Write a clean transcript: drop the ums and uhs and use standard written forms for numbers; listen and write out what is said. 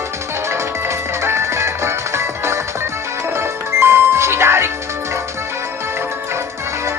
左。